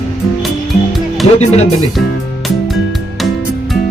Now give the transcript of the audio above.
ಜ್ಯೋತಿ madam ಬನ್ನಿ.